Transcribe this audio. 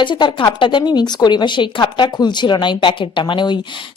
আছে তার খাপটাতে আমি মিক্স করি, বা সেই খাপটা খুলছিল না ওই প্যাকেটটা, মানে ওই।